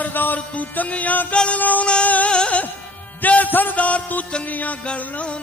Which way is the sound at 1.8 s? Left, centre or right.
Left.